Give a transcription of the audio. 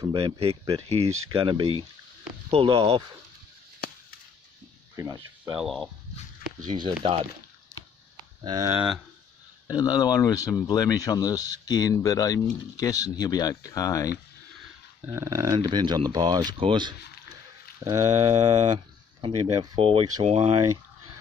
From being picked, but he's going to be pulled off. Pretty much fell off because he's a dud. Another one with some blemish on the skin, but I'm guessing he'll be okay. Depends on the buyers, of course. Probably about 4 weeks away.